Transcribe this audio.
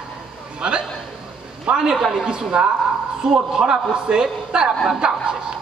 মানে? মানে টানে কিছু না, চোর ধরা পড়ছে তাই আপনার কাম শেষ।